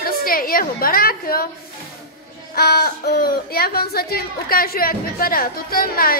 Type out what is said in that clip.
Prostě jeho barák, jo. A já vám zatím ukážu, jak vypadá tuto náš.